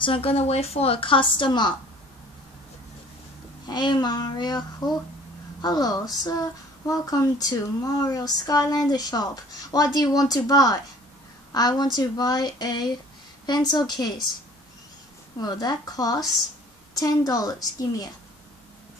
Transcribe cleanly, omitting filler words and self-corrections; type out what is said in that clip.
So I'm gonna wait for a customer. Hey Mario. Oh, hello sir. Welcome to Mario Skylander shop. What do you want to buy? I want to buy a pencil case. Well, that costs $10. Give me it.